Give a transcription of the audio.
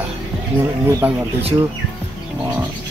निर्वाह गर्दैछु। म।